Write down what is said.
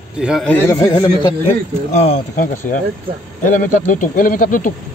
Ti hian hei helami cut ah tikhan ka hria. Helami cut lutuk, helami cut lutuk.